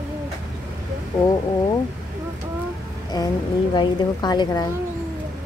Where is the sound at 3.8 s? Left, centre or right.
Centre.